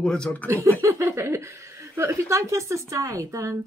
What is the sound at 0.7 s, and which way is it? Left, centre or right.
Speech, right.